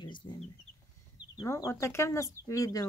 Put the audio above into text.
З ними. Ну, отаке в нас відео.